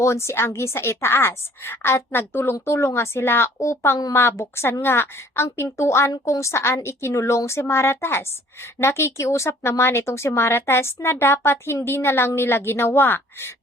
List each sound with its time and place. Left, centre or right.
0.0 s a woman's voice: left
3.6 s a woman's voice: left